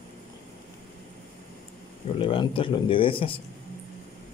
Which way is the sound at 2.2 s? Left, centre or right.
Left.